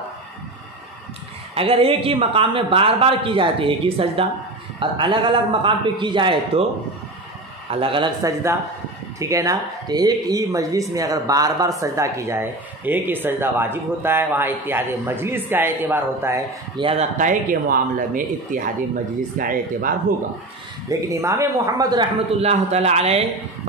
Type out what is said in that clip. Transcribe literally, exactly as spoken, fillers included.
अगर एक ही मकाम में बार बार की जाए तो एक ही सजदा, और अलग अलग मकाम पे की जाए तो अलग अलग सजदा, ठीक है ना। तो एक ही मजलिस में अगर बार बार सजदा की जाए, एक ही सजदा वाजिब होता है, वहाँ इत्तिहाद मजलिस का एतबार होता है, लिहाजा क़ै के मामले में इत्तिहाद मजलिस का एतबार होगा। लेकिन इमाम मोहम्मद रहमतुल्लाह तआला अलैह।